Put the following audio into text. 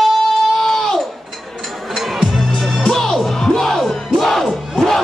Wow, wow, wow, wow.